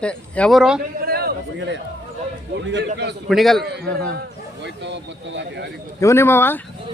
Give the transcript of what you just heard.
ಯಾವೂರು? ಕುಣಿಗಲ್. ಹಾಂ ಹಾಂ. ಇವು ನಿಮ್ಮವ?